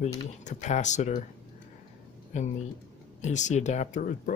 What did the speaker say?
The capacitor in the AC adapter was broken.